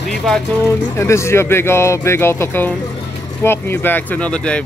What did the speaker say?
Levi Kun, and this is your big old, big Otokun. Welcome you back to another day.